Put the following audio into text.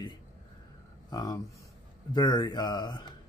Very.